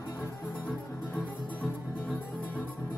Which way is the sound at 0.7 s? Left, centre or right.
Centre.